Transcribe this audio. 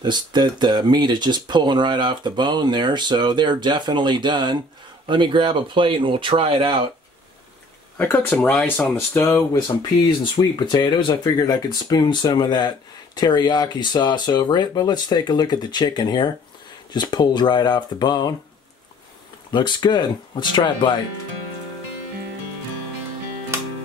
The meat is just pulling right off the bone there, so they're definitely done. Let me grab a plate and we'll try it out. I cooked some rice on the stove with some peas and sweet potatoes. I figured I could spoon some of that teriyaki sauce over it, but let's take a look at the chicken here. Just pulls right off the bone. Looks good. Let's try a bite.